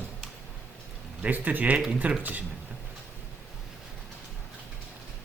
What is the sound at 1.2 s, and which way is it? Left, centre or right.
Speech, right.